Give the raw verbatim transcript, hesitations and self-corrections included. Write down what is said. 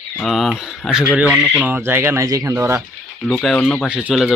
আশা করি অন্য কোনো জায়গা নাই যেখানে ওরা লুকায় অন্য পাশে চলে যাবে।